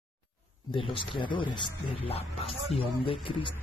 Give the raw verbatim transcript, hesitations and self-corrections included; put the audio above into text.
De los creadores de La Pasión de Cristo.